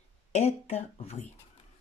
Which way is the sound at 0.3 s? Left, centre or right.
Left.